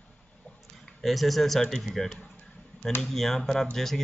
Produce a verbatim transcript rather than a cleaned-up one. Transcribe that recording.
S S L certificate, यानी कि यहाँ पर आप जैसे कि।